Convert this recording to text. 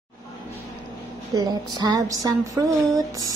Let's have some fruits.